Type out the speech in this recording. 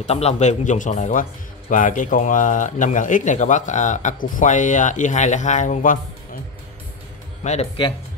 85V cũng dùng sò này các bác. Và cái con 5000X này các bác, Accuphase i202 vân vân. Máy đẹp keng.